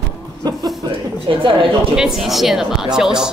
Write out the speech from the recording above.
对，哎，再来就应该极限了吧？90。